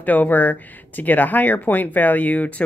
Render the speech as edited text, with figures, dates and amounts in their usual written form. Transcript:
Over to get a higher point value to